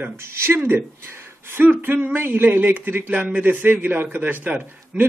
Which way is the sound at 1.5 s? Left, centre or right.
Right.